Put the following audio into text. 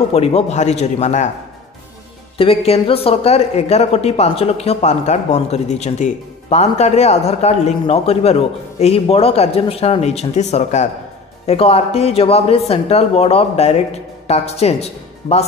ପଡ଼ିବ ଭାରି ଜରିମାନା। ତେବେ କେନ୍ଦ୍ର ସରକାର 11 କୋଟି 5 ଲକ୍ଷ ପାନ୍ କାର୍ଡ ବନ୍ଦ କରିଦେଇଛନ୍ତି। ପାନ୍ କାର୍ଡରେ ଆଧାର କାର୍ଡ ଲିଙ୍କ ନ କରିବାରୁ ଏହି ବଡ଼ କାର୍ଯ୍ୟାନୁଷ୍ଠାନ ନେଇଛନ୍ତି ସରକାର। ଏକ ଆରଟିଆଇ ଜବାବରେ Central Board of Direct Taxes ବା।